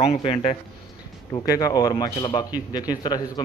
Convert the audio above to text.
Strong paint है 2K का। और माशाल्लाह बाकी देखिए इस तरह से इसको।